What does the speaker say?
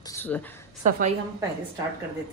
सफाई हम पहले स्टार्ट कर देते।